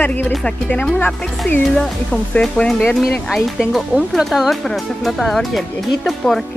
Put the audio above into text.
Aquí tenemos la pexida y como ustedes pueden ver, miren, ahí tengo un flotador, pero ese flotador ya es viejito porque